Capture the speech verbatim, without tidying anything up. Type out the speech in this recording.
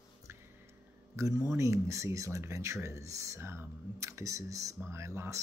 Good morning, seasonal adventurers. Um, this is my last